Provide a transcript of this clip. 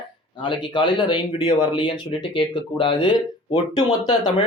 நாளைக்கு காலையில rain video வரலையேன்னு சொல்லிட்டு கேட்கக்கூடாது. ஒட்டுமொத்த தமிழ்.